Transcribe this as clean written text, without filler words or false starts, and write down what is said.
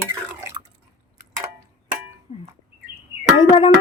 এইবার আমি।